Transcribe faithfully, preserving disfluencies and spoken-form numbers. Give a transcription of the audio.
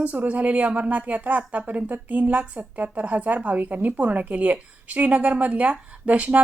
सुरू झालेली अमरनाथ यात्रा आतापर्यंत तीन लाख सत्याहत्तर हजार भाविकांनी पूर्ण केली आहे. श्रीनगरमधल्या दशना.